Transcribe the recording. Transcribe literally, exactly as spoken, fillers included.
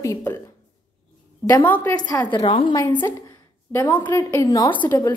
People. Democrats has the wrong mindset. Democrat is not suitable.